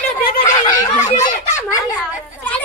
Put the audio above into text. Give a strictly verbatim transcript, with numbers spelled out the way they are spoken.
ભેગા.